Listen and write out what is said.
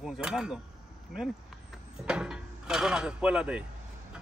Funcionando. Miren. Estas son las espuelas de